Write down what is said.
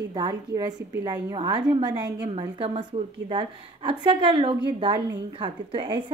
दाल की रेसिपी लाई हूँ। आज हम बनाएंगे मलका मसूर की दाल। अक्सर कर लोग ये दाल नहीं खाते, तो ऐसा।